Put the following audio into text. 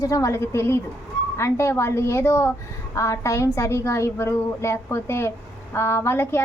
వాళ్ళకి తెలీదు. అంటే వాళ్ళు ఏదో టైం సరిగా ఇవ్వరు, లేకపోతే వాళ్ళకి.